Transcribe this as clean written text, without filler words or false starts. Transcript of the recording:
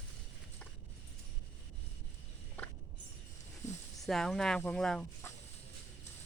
สาวงามของเรา